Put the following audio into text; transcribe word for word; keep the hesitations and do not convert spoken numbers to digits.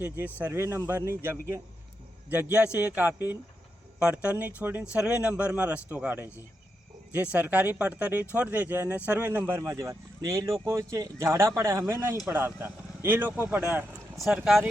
જે સર્વે નંબરની જગ્યા જગ્યા છે એ કાપીને પડતરની છોડીને સર્વે નંબરમાં રસ્તો કાઢે છે. જે સરકારી પડતર એ છોડી દે છે અને સર્વે નંબરમાં જવા ને એ લોકો છે ઝાડા પડે, અમે નહીં પડાવતા, એ લોકો પડાવે સરકારી.